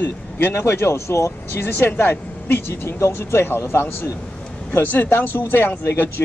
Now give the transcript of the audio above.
原能会就有说，其实现在立即停工是最好的方式。可是当初这样子的一个决。